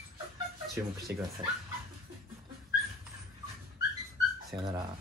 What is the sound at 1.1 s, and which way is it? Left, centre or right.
Speech, right.